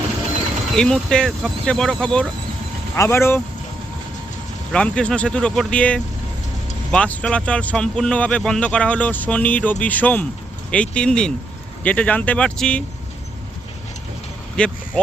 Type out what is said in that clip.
এই মুহূর্তে সবচেয়ে বড় খবর, আবারও রামকৃষ্ণ সেতুর ওপর দিয়ে বাস চলাচল সম্পূর্ণভাবে বন্ধ করা হলো শনি, রবি, সোম এই 3 দিন। যেটা জানতে পারছি যে।